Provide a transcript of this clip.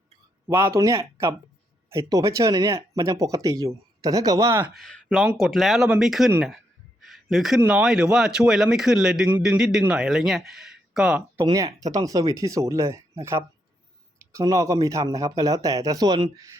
วาล์วตรงเนี้ยกับไอตัว pressure ในเนี้ยมันยังปกติอยู่ แต่ถ้าเกิดว่าลองกดแล้วแล้วมันไม่ขึ้นเนี่ย หรือขึ้นน้อยหรือว่าช่วยแล้วไม่ขึ้นเลยดึงดึงที่ดึงหน่อยอะไรเงี้ย ก็ตรงเนี้ยจะต้อง service ที่ศูนย์เลยนะครับ ข้างนอกก็มีทำนะครับก็แล้วแต่แต่ส่วน